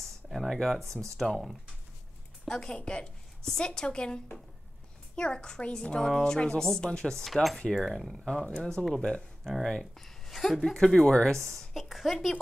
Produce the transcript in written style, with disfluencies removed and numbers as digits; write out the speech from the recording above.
And I got some stone. Okay, good. Sit, Token. You're a crazy dog. Oh, there's a whole bunch of stuff here, and oh, there's a little bit. All right. Could be worse. It could be.